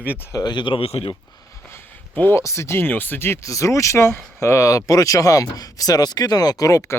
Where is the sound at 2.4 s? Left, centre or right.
Left.